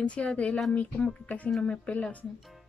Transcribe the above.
De él a mí como que casi no me pela, o sea.